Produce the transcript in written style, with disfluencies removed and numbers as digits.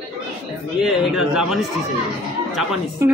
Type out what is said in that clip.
ये एक जापानीज चीज़ है, जापानीज।